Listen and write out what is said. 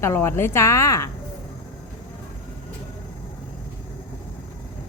ตลอดเลยจ้า